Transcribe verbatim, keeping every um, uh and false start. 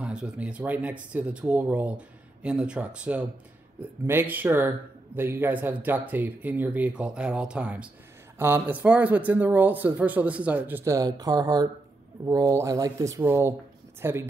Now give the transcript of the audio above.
Times with me. It's right next to the tool roll in the truck. So make sure that you guys have duct tape in your vehicle at all times. Um, as far as what's in the roll, so first of all, this is a, just a Carhartt roll. I like this roll. It's heavy.